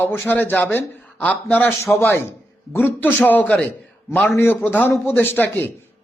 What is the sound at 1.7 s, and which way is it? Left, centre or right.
A man's voice, left.